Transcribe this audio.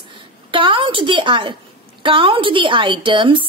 Count the items.